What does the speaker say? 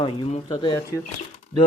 Yumurtada yatıyor.